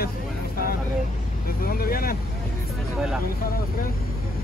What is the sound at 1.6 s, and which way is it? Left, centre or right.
Speech, left.